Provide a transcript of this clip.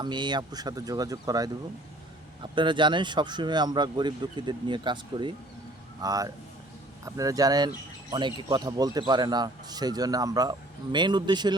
আমি এই আপুর সাথে যোগাযোগ করাই দেবো। আপনারা জানেন সবসময় আমরা গরিব দুঃখীদের নিয়ে কাজ করি। আর আপনারা জানেন অনেকে কথা বলতে পারে না, সেই জন্য আমরা মেন উদ্দেশ্য।